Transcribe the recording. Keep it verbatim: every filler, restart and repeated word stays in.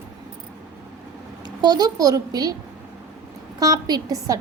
பொது பொறுப்பில் காப்பீட்டு சட்டம்.